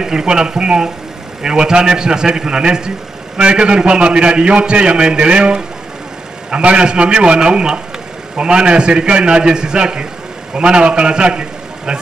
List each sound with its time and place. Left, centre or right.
0.0 s a man's voice: right